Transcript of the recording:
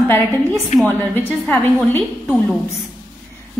Comparatively smaller, which is having only two lobes.